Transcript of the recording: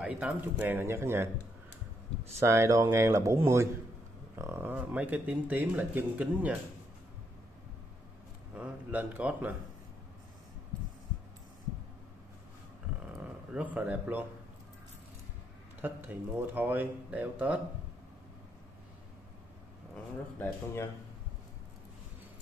70-80 ngàn rồi nha cả nhà. Size đo ngang là 40. Đó, mấy cái tím tím là chân kính nha. Đó, lên cốt nè. Đó, rất là đẹp luôn. Thích thì mua thôi, đeo Tết. Đó, rất đẹp luôn nha.